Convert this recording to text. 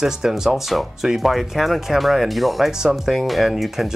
Systems also. So you buy a Canon camera and you don't like something, and you can